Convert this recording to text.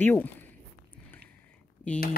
E